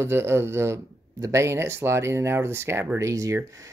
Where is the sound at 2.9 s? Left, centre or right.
Right.